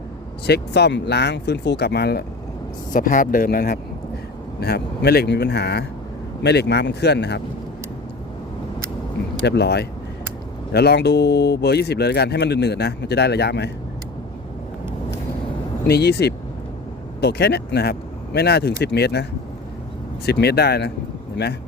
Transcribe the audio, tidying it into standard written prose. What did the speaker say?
เช็คซ่อมล้างฟื้นฟูกลับมา สภาพเดิมแล้วนะครับ แม่เหล็กมีปัญหาแม่เหล็ก mark มันเคลื่อนนะครับ เรียบร้อย เดี๋ยวลองดูเบอร์ 20 เลยแล้วกันให้มันหนืดๆนะ มันจะได้ระยะไหม นี่ 20 ตกแค่เนี้ยนะครับ ไม่น่าถึง 10 เมตรนะ 10 เมตรได้นะ เห็นไหม